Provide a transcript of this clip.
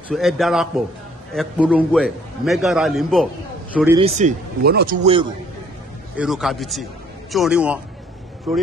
So ẹ darapọ̀, ẹ polongo ẹ, mega rally ń bọ̀. Sórí nísìn, ìwọ náà tún wó èrò kàbìtì tí ò ń rí wọn. Sórí.